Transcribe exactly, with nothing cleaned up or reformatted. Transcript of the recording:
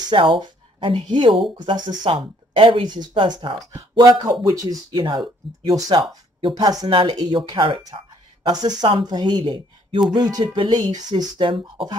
Self and heal, because that's the sun. Aries is first house. Work up, which is, you know, yourself, your personality, your character. That's the sun for healing. Your rooted belief system of